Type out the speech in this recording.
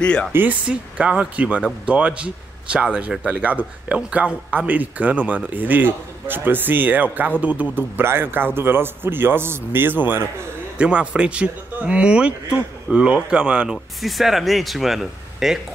Esse carro aqui, mano, é o Dodge Challenger, tá ligado? É um carro americano, mano. Ele, tipo assim, é o carro do Brian, o carro do Velozes Furiosos mesmo, mano. Tem uma frente muito louca, mano. Sinceramente, mano, é